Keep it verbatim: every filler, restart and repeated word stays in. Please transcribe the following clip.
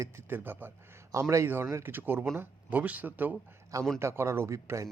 নেতৃত্বের ব্যাপার। আমরা এই ধরনের কিছু করব না, ভবিষ্যতেও এমনটা করার অভিপ্রায় নেই।